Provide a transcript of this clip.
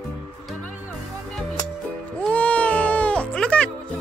Ooh, look at.